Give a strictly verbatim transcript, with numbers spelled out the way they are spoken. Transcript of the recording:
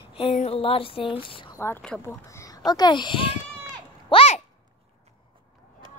And a lot of things, a lot of trouble. Okay. What?